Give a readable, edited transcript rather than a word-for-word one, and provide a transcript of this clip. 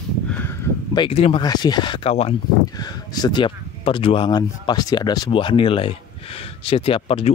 Baik, terima kasih kawan. Setiap perjuangan pasti ada sebuah nilai. Setiap